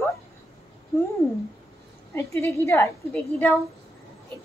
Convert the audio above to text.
একটু দেখিয়ে দাও, একটু দেখিয়ে দাও।